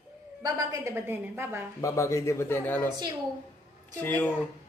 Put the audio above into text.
બાબા કહી દે બધાને, બાબા. બાબા કહી દે બધાને, હાલો. શિવ. શિવ.